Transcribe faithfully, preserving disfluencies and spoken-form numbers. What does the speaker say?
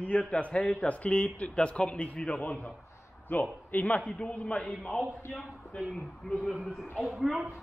Das hält, das klebt, das kommt nicht wieder runter. So, ich mache die Dose mal eben auf hier, dann müssen wir das ein bisschen aufrühren.